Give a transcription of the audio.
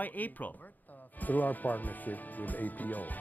By April. Through our partnership with APO.